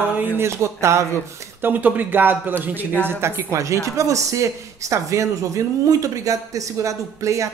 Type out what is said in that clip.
Inesgotável. Então, muito obrigado pela gentileza de estar aqui com a gente. E para você que está vendo, nos ouvindo, muito obrigado por ter segurado o play.